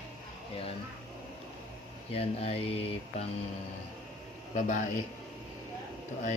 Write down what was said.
Ayan. Yan ay pang babae. Ito ay